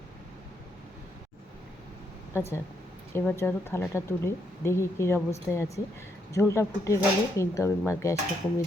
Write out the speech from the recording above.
আচ্ছা, এবার চলো থালাটা তুলে দেখি কী অবস্থায় আছে। ঝোলটা ফুটে গেলে কিন্তু আমি গ্যাসটা কমিয়ে।